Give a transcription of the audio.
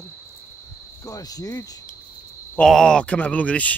God, it's huge. Oh, come have a look at this.